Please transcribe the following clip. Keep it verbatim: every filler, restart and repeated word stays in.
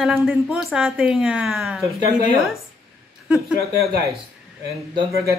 Na lang din po sa ating ah, Subscribe kayo. Videos. Subscribe kayo, guys. And don't forget.